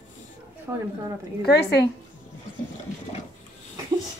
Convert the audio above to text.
She's probably gonna throw it up and eat it. Gracie.